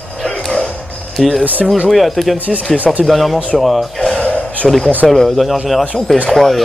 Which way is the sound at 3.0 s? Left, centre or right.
Centre.